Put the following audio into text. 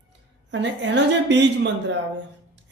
અને એનો જે બીજ મંત્ર આવે.